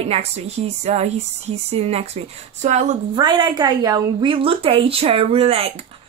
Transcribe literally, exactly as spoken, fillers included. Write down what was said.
Next to me. He's uh he's he's sitting next to me. So I look right at Gael, and we looked at each other. We're like,